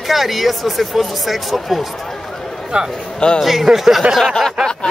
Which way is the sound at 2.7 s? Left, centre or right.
Right.